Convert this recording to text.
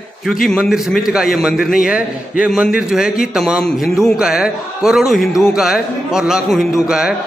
क्योंकि मंदिर समिति का ये मंदिर नहीं है, ये मंदिर जो है कि तमाम हिंदुओं का है, करोड़ों हिंदुओं का है और लाखों हिंदुओं का है।